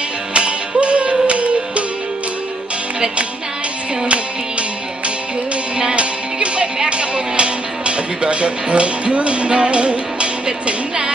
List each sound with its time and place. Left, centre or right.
0.3 s music: right
4.1 s music: right